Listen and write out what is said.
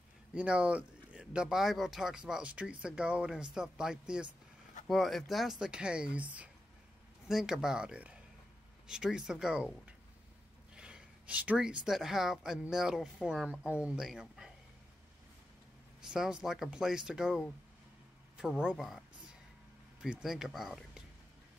You know, the Bible talks about streets of gold and stuff like this. Well, if that's the case, think about it. Streets of gold. Streets that have a metal form on them. Sounds like a place to go for robots, if you think about it.